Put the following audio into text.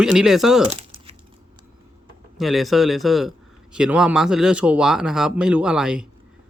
อันนี้เลเซอร์ เนี่ยเลเซอร์เลเซอร์ เขียนว่ามาสค์ไรเดอร์โชวะนะครับ ไม่รู้อะไร